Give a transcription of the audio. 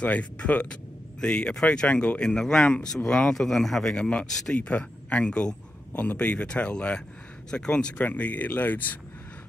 They've put the approach angle in the ramps rather than having a much steeper angle on the Beavertail there. So consequently it loads